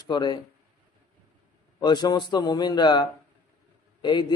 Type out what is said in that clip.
করে, ওই সমস্ত মুমিনরা এই।